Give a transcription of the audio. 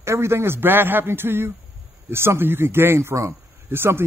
Everything that's bad happening to you is something you can gain from. It's something.